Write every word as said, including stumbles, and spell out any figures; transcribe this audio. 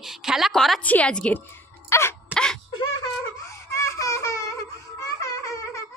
খেলা করাচ্ছি আজকে।